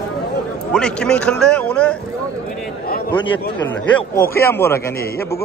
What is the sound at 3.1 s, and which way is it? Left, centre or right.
A man's voice, centre.